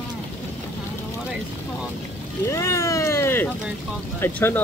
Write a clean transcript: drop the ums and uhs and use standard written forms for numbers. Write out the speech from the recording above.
The water is cold. Yeah! Not very cold, but I turn.